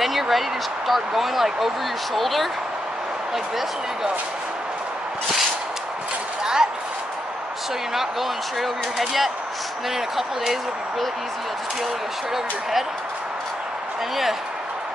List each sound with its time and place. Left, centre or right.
0.0 s speech: centre
6.4 s a sound: centre
7.9 s speech: centre